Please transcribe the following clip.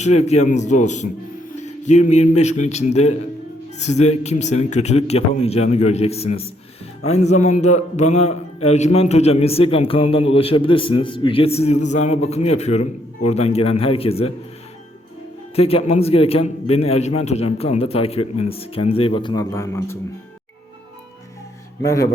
Sürekli yanınızda olsun. 20-25 gün içinde size kimsenin kötülük yapamayacağını göreceksiniz. Aynı zamanda bana Ercüment Hocam Instagram kanalından ulaşabilirsiniz. Ücretsiz yıldızname bakımı yapıyorum oradan gelen herkese. Tek yapmanız gereken beni Ercüment Hocam kanalında takip etmeniz. Kendinize iyi bakın, Allah'a emanet olun. Merhaba.